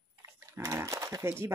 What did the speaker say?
Voilà, ça fait 10.